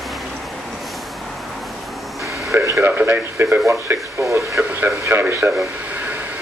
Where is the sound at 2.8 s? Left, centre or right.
Right.